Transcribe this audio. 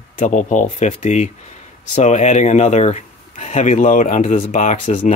Double pole 50. So adding another heavy load onto this box is